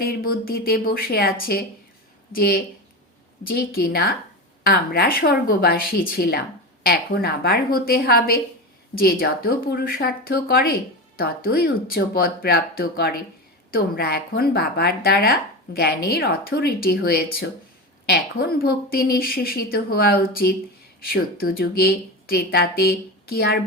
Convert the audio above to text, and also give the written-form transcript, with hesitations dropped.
বুদ্ধিতে বসে আছে যে কিনা আমরা স্বর্গবাসী ছিলাম, এখন আবার হতে হবে। যে যত পুরুষার্থ করে ততই উচ্চ পদ প্রাপ্ত করে। তোমরা এখন বাবার দ্বারা জ্ঞানের অথরিটি হয়েছ। এখন ভক্তি নিঃশেষিত হওয়া উচিত। সত্যযুগে ত্রেতাতে কি আর